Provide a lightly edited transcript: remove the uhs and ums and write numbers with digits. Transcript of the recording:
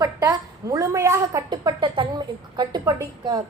முழுமையாக கட்டுப்பட்ட தன்மை.